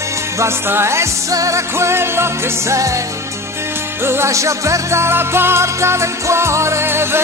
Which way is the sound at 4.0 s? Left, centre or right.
Right.